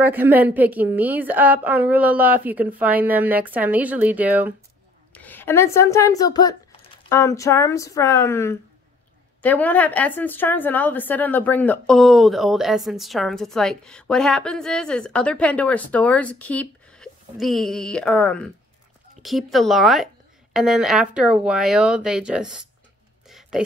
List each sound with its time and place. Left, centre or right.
0.0 s a woman's voice: centre
5.1 s a woman's voice: centre
23.2 s a sound: centre